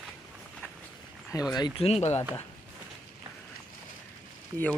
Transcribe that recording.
हे बघा, इथून बघा आता. एवढं.